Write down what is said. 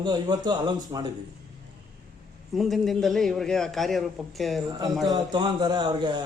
ಇವತ್ತು ಅಲೌನ್ಸ್ ಮಾಡಿದ್ದೀವಿ. ಮುಂದಿನ ದಿನದಲ್ಲಿ ಇವರಿಗೆ ಆ ಕಾರ್ಯರೂಪಕ್ಕೆ ರೂಪ ಮಾಡೋದು ತೊಗೊಂತಾರೆ ಅವ್ರಿಗೆ.